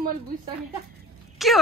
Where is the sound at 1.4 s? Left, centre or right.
Centre.